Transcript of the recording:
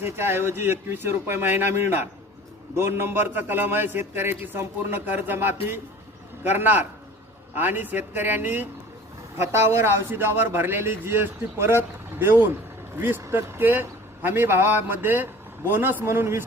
ऐवजी 2100 रुपये महिना मिळणार. 2 नंबरचं कलम आहे, शेतकऱ्याची संपूर्ण कर्जमाफी करणार आणि शेतकऱ्यांनी खतावर, औषधावर भरलेली GST परत देऊन 20% हमी भावामध्ये बोनस म्हणून 20.